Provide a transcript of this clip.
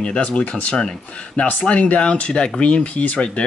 That's really concerning. Now sliding down to that green piece right there.